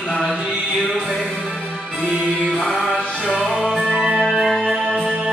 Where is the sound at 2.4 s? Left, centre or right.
Centre.